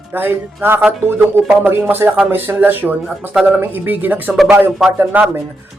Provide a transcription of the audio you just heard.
Dahil nakakatulong upang maging masaya kami sa relasyon at mas lalo naming ibigin ng isang babae yung partner namin.